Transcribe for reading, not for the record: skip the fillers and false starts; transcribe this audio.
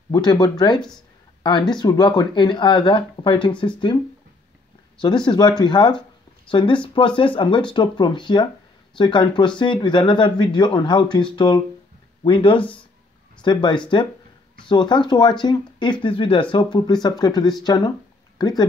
Bootable drives, and this would work on any other operating system. So this is what we have. So in this process, I'm going to stop from here, so you can proceed with another video on how to install Windows step by step. So thanks for watching. If this video is helpful, please subscribe to this channel. Click the